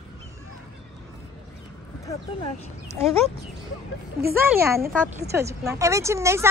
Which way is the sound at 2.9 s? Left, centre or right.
Centre.